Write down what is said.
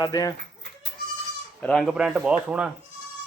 سکدے آ، رنگ پرنٹ بہت سوہنا۔